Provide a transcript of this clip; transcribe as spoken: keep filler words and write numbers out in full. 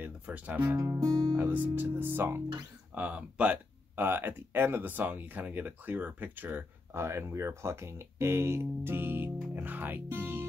The first time I, I listened to this song. Um, but uh, at the end of the song, you kind of get a clearer picture, uh, and we are plucking A, D, and high E.